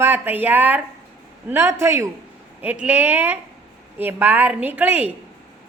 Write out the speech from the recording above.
તૈયાર ન થયું, એટલે એ બહાર નીકળી.